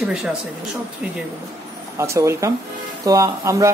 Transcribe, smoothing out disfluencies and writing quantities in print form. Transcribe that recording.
বেশি আছে, এগুলো সব 3D এগুলো। আচ্ছা, welcome. তো আমরা